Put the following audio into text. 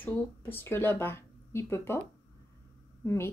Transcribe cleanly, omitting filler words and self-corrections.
Parce que là, ben, il peut pas. Mais